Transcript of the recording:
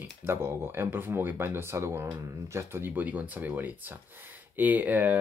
Da poco, è un profumo che va indossato con un certo tipo di consapevolezza. E